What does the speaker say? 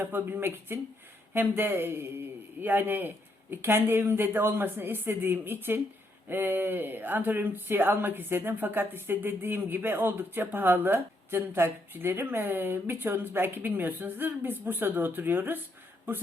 Yapabilmek için hem de yani kendi evimde de olmasını istediğim için antoryum çiçeği almak istedim. Fakat işte dediğim gibi oldukça pahalı. Canım takipçilerim, birçoğunuz belki bilmiyorsunuzdur. Biz Bursa'da oturuyoruz.